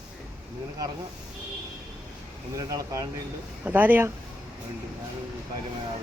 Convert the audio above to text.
ഇങ്ങനെ കറങ്ങാം. ഒന്ന് രണ്ടാളെ കാണേണ്ടതുണ്ട്. അതാരെയാ? ഉണ്ട്, ഞാൻ കാര്യമായ.